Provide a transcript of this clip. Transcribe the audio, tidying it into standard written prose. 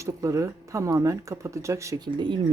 Boşlukları tamamen kapatacak şekilde ilmeği.